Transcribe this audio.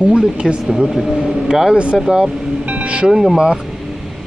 Coole Kiste, wirklich. Geiles Setup, schön gemacht.